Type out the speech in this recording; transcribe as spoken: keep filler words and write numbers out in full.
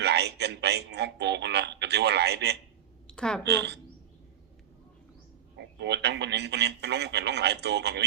หลายเกินไปหกตัวพุ่นละก็ถือว่าหลายเด้ ค่ะปู หกตัวจังบนนี้บนนี้ลงก็ลงหลายตัวมันก็